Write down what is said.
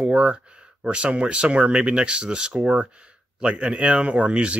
4 or somewhere maybe next to the score, like an M or a museum.